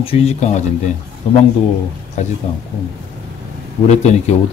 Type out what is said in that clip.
주인집 강아지인데 도망도 가지도 않고 오랬더니 이렇게.